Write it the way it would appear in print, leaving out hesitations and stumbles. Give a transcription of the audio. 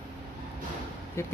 Thiết.